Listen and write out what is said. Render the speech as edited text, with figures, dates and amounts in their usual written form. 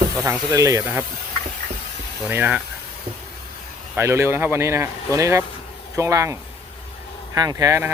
ตัวถังสเตนเลสนะครับ ตัวนี้นะฮะ ไปเร็วๆนะครับวันนี้นะฮะตัวนี้ครับช่วงล่าง ห้างแท้นะฮะ